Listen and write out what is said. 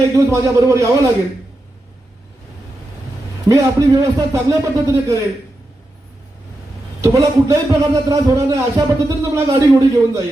एक दिवस माझ्या बरोबर यावं लागेल. मी आपली व्यवस्था चांगल्या पद्धतीने करेन. तुम्हाला कुठल्याही प्रकारचा त्रास होणार नाही अशा पद्धतीने तुम्हाला गाडी घोडी घेऊन जाईल.